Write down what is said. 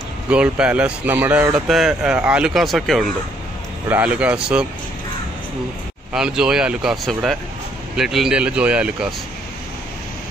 Gold palace, നമ്മുടെ ഇവിടുത്തെ ആലുക്കാസൊക്കെ ഉണ്ട് ഇവിടെ. ആലുക്കാസ് ആണ് ജോയ് ആലുക്കാസ്. ഇവിടെ ലിറ്റിൽ ഇന്ത്യയിലെ ജോയ് ആലുക്കാസ്.